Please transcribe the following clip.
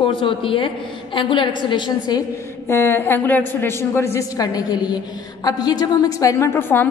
Force होती है angular acceleration से, एंगुलर एक्सेलरेशन को रेजिस्ट करने के लिए। अब ये जब हम एक्सपेरिमेंट परफॉर्म